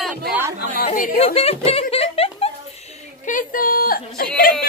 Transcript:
I'm on video. Crystal. Cheers.